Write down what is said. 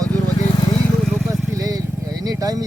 मजूर वगैरे जेही लोक असतील, हे एनी टाईम.